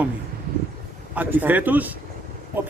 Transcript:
Αντιθέτως,